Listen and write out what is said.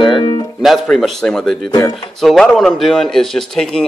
There. And that's pretty much the same what they do there. So a lot of what I'm doing is just taking